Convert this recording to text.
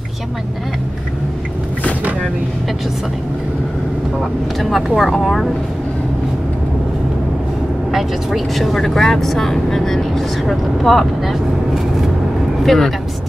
Yeah, my neck. Too heavy. It just like popped in my poor arm. I just reached over to grab something and then you just heard the pop and I feel like I'm